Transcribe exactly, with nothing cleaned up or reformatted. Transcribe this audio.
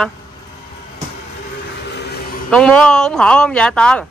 Con mua ủng hộ ông già tờ.